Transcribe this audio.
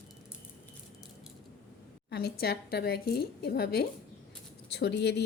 আমি 4টা ব্যাগই এভাবে ছড়িয়ে দিয়ে।